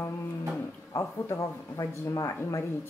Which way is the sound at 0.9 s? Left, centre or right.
Left.